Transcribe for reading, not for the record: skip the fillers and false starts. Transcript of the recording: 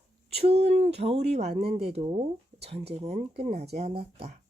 추운 겨울이 왔는데도 전쟁은 끝나지 않았다.